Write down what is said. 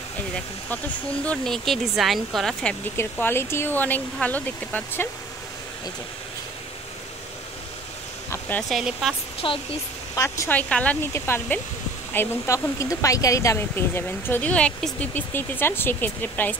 এই যে দেখেন কত সুন্দর নেকে ডিজাইন করা, ফ্যাব্রিকের কোয়ালিটিও অনেক ভালো দেখতে পাচ্ছেন। এই যে আপনারা চাইলে 5-6 পিস 5-6 কালার নিতে পারবেন এবং তখন কিন্তু পাইকারি দামে পেয়ে যাবেন। যদিও এক পিস দুই পিস নিতে চান সেক্ষেত্রে প্রাইস।